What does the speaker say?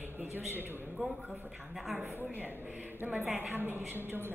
也就是主人公何福堂的二夫人。那么在他们的一生中呢，